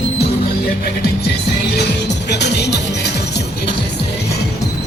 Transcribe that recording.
ప్రకటించేసేయి, ప్రభుని మహిమేంటో చూపించేసేయి.